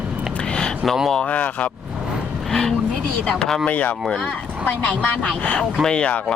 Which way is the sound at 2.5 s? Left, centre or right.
Centre.